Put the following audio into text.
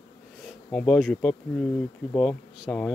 En bas, je vais pas plus bas, ça sert à rien.